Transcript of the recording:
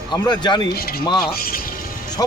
আমরা জানি মা সব।